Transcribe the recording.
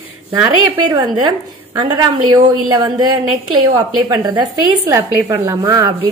நிறைய பேர் வந்து அண்டர் ஆர்ம்லயோ இல்ல வந்து நெக்லயோ அப்ளை பண்றத ஃபேஸ்ல அப்ளை பண்ணலாமா அப்படின்னு.